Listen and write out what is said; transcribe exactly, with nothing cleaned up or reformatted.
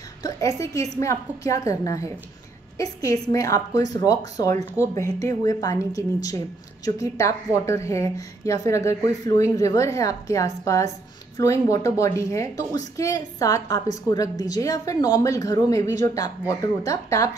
तो ऐसे केस में आपको क्या करना है? इस केस में आपको इस रॉक सॉल्ट को बहते हुए पानी के नीचे, जो कि टैप वाटर है या फिर अगर कोई फ्लोइंग रिवर है आपके आसपास, flowing water body है, तो उसके साथ आप इसको रख दीजिए, या फिर नॉर्मल घरों में भी जो टैप वाटर होता है आप टैप।